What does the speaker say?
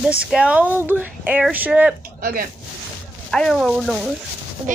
The Skeld airship. Okay. I don't know what we're doing.